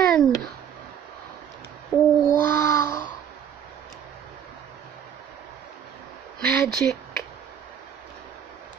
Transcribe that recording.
Wow. Magic.